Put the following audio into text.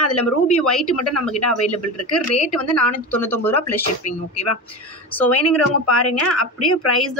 அதில் Ruby white மட்டும் நம்மக்கிட்ட அவைலபிள் இருக்குது. ரேட் வந்து 499 ரூபா ப்ளஸ் ஷிப்பிங், ஓகேவா? ஸோ வேணுங்கிறவங்க பாருங்கள். அப்படியே ப்ரைஸ்.